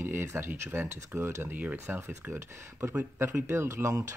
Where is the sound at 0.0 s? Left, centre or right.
Right.